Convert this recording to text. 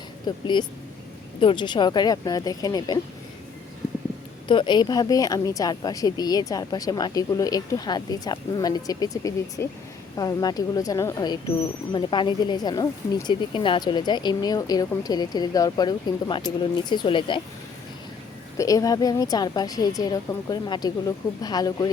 তো প্লিজ ধৈর্য সহকারে আপনারা দেখে নেবেন। তো এইভাবে আমি চারপাশে দিয়ে চারপাশে মাটিগুলো একটু হাত দিয়ে চাপ মানে চেপে চেপে দিচ্ছি, কারণ মাটিগুলো যেন একটু মানে পানি দিলে যেন নিচের দিকে না চলে যায়। এমনিও এরকম ঠেলে ঠেলে দেওয়ার পরেও কিন্তু মাটিগুলো নিচে চলে যায়। তো এভাবে আমি চারপাশে যে এরকম করে মাটিগুলো খুব ভালো করে।